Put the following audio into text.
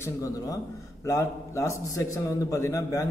செக்ஷனுக்கு வந்துடும். லாஸ்ட் செக்ஷனில் வந்து பார்த்தீங்கன்னா பேங்க்.